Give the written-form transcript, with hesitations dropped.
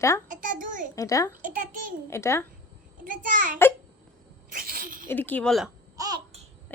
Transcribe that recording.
এটা? এটা দুই। এটা? এটা তিন। এটা? এটা চার। এটা কি বলো? এক।